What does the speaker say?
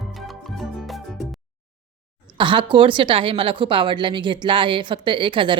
हा code set आहे, मला खूप आवडला, मी घेतला आहे फक्त 1000.